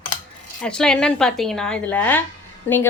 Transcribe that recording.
ஆக்சுவலாக என்னென்னு பார்த்தீங்கன்னா, இதில் நீங்கள்